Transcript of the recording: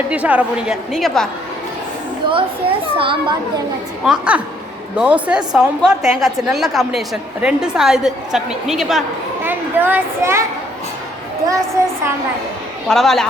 டிஷ்ஷாக வர போறீங்க. நீங்கப்பா? தோசை, சாம்பார், தேங்காய் சட்னி. தோசை, சாம்பார், தேங்காய் சட்னி, நல்ல காம்பினேஷன். ரெண்டு இது சட்னி. நீங்கப்பா? நான் தோசை, தோசை, சாம்பார். பரவாயில்ல.